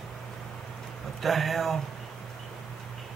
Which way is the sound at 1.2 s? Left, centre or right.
Centre.